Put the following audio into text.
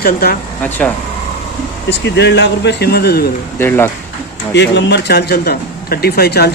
चलता। अच्छा। इसकी 1.5 लाख रुपए कीमत है जुबेर। 1.5 लाख। एक नंबर चाल चलता, 35 चाल।